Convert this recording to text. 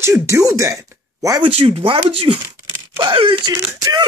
You do that? Why would you do